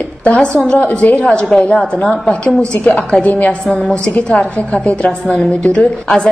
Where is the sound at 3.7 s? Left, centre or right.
Centre.